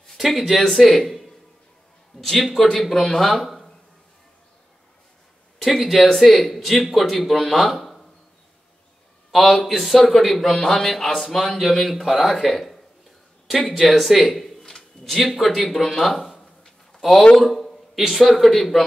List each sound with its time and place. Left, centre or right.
0.2 s a man's voice: centre
5.6 s a man's voice: centre
7.7 s a sound: centre
9.3 s a man's voice: centre
14.7 s a sound: centre
15.2 s a man's voice: centre
16.3 s a sound: centre
17.4 s a man's voice: centre
17.9 s a man's voice: centre